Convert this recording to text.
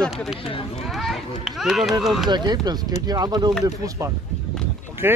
Es geht doch nicht ums Ergebnis, es geht hier einfach nur um den Fußball. Okay?